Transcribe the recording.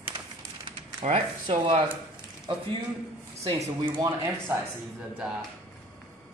Alright, so a few things we want to emphasize is that.